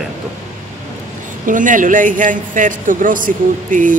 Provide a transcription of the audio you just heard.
Colonnello, lei che ha inferto grossi colpi